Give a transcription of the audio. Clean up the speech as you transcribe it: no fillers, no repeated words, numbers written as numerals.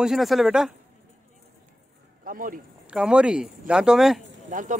कौन सी नस्ल है बेटा? कामोरी। कामोरी। दांतों में? दांतों।